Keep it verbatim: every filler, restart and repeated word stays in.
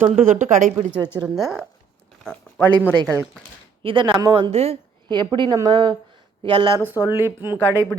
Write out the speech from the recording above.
தொன்று தொட்டு கடைப்பிடிச்சு வச்சுருந்த வழிமுறைகள். இதை நம்ம வந்து எப்படி நம்ம எல்லோரும் சொல்லி கடைப்பிடி.